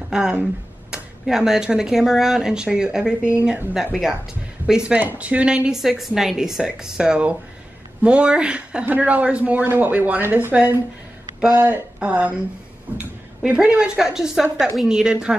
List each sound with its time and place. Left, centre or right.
0.1 s speech: centre
4.6 s speech: centre
5.0 s speech: right
13.4 s a woman's voice: centre